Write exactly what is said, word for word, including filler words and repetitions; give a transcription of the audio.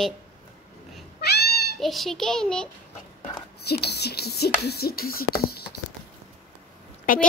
There's sugar in it. Sugar, sugar, sugar, sugar, sugar. But